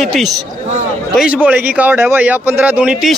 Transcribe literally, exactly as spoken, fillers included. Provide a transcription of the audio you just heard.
तीस। तो इस बोले की कावड़ है भाई, आप पंद्रह दूनी तीस।